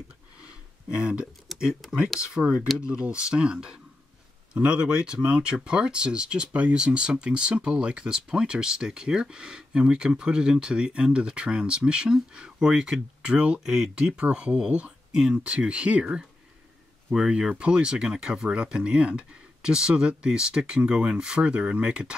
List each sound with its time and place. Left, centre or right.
0.8 s speech: right